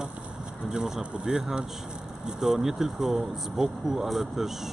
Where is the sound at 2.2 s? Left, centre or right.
Centre.